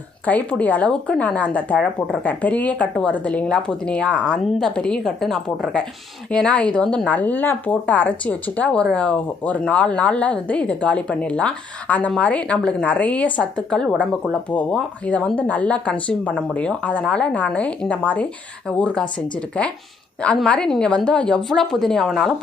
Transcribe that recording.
கைப்பிடி அளவுக்கு நான் அந்த தழை போட்டிருக்கேன். பெரிய கட்டு வருது இல்லைங்களா புதினியா, அந்த பெரிய கட்டு நான் போட்டிருக்கேன். ஏன்னா இது வந்து நல்லா போட்டு அரைச்சி வச்சுட்டா ஒரு 4 நாளில் வந்து இதை காலி பண்ணிடலாம். அந்த மாதிரி நம்மளுக்கு நிறைய சத்துக்கள் உடம்புக்குள்ளே போகும். இதை வந்து நல்லா கன்சியூம் பண்ண முடியும். அதனால் நான் இந்த மாதிரி ஊறுகாய் செஞ்சுருக்கேன். அந்த மாதிரி நீங்கள் வந்து எவ்வளோ புதினா வேணாலும்.